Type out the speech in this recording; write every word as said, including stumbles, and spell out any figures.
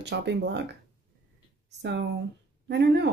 Chopping block. So I don't know.